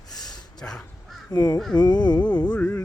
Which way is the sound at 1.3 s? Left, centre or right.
Left.